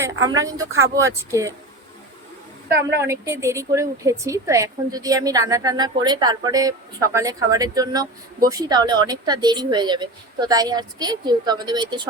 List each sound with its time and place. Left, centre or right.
0.0 s a woman's voice: centre
2.6 s a woman's voice: right
3.0 s a woman's voice: centre